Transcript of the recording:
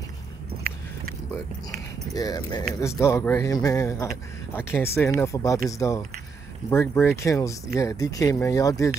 But yeah, man, this dog right here, man, I can't say enough about this dog. Break Bread Kennels, yeah, DK, man, y'all did.